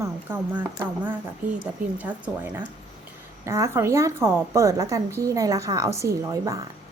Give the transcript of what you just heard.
เก่ามากเก่ามากอะพี่แต่พิมพ์ชัดสวยนะ นะคะขออนุญาตขอเปิดแล้วกันพี่ในราคาเอา400 บาท